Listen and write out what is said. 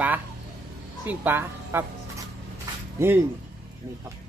ลา ปิ้งปลาครับ นี่ครับ